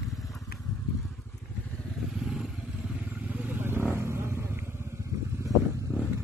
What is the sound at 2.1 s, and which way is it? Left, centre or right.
Vehicle, centre.